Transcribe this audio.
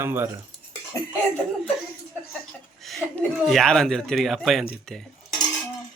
ಸಾಂಬಾರು. ಯಾರು ಅಂದಿರ್ ತಿರುಗಿ ಅಪ್ಪಯ್ಯ ಅಂದಿತ್ತೆ.